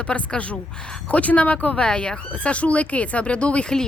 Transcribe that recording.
Тепер скажу. Хочу на Маковеях, це шулики, це обрядовий хліб.